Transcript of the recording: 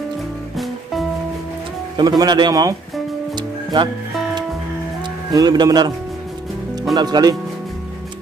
Teman-teman ada yang mau? Ya. Ini benar-benar mantap sekali.